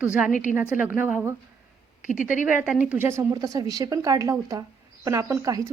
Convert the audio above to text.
तुझं आणि टीनाचं लग्न व्हावं. कितीतरी वेळा त्यांनी तुझ्यासमोर तसा विषय पण काढला होता, पण आपण काहीच.